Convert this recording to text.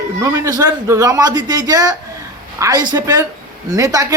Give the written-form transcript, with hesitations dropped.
Nomination জমা দিতে যে আইএসএফের নেতাকে।